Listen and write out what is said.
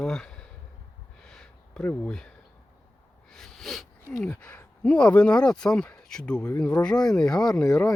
На привой. Ну, а виноград сам чудовий. Він врожайний, гарний, ранній.